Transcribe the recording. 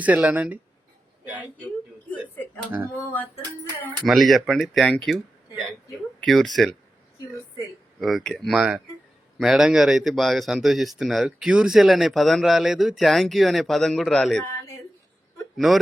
Cell అనండి. Thank you. అమ్మో, వస్తుంది. మళ్ళీ చెప్పండి, thank you. Thank you. Cure cell. Cure cell. Okay, మా మేడం గారు అయితే బాగా సంతోషిస్తున్నారు. క్యూర్ సెల్ అనే పదం రాలేదు, thank you అనే పదం కూడా రాలేదు. రాలేదు. నోరు.